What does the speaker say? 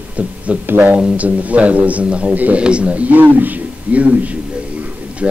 The blonde and the feathers and the whole bit, isn't it? Usually.